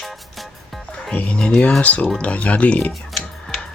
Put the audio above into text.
Ini dia sudah jadi.